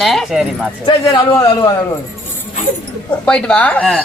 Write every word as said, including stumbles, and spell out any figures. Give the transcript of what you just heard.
சரிம்மா, சரி. சரி சரி, அழுவாத அழுவாத அழுவாத. போயிட்டு வா.